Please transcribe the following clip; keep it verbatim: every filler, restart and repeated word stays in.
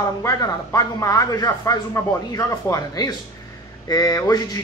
Não guarda nada. Paga uma água, já faz uma bolinha e joga fora, não é isso? É, hoje